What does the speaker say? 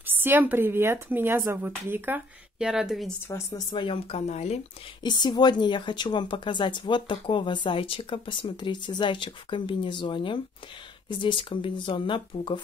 Всем привет! Меня зовут Вика. Я рада видеть вас на своем канале. И сегодня я хочу вам показать вот такого зайчика. Посмотрите, зайчик в комбинезоне. Здесь комбинезон на пуговках.